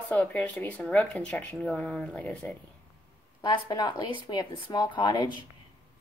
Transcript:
Also appears to be some road construction going on in Lego City. Last but not least, we have the small cottage.